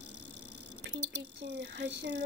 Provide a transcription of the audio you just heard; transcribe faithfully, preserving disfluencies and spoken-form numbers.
ピン吉に橋の。